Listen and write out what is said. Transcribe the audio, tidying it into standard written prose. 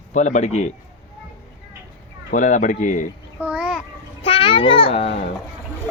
పోలే బడికి, పోలేదా బడికి? పోరా.